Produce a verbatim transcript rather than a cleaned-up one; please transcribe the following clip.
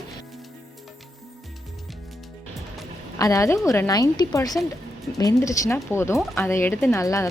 அதாவது ஒரு ninety percent வெந்துருச்சுன்னா போதும். அதை எடுத்து நல்லா அந்த